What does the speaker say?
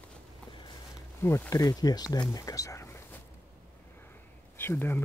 Вот третье здание казармы. Сюда мы.